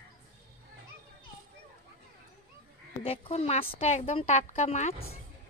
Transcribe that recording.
দেখুন মাছটা একদম টাটকা মাছ।